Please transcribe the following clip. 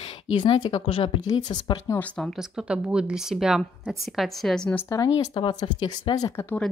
И знаете, как уже определиться с партнерством. То есть кто-то будет для себя отсекать связи на стороне и оставаться в тех связях, которые